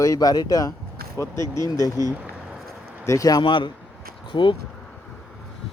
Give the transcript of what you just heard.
এই বাড়িটা প্রত্যেক দিন দেখি, দেখে আমার খুব।